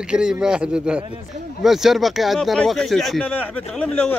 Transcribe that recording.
كريمة هذا مازال باقي عندنا الوقت. عندنا لا حبه غلم لا.